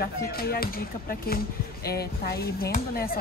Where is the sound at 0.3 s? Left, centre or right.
Left.